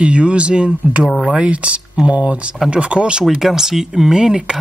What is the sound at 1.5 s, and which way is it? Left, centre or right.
Speech, right.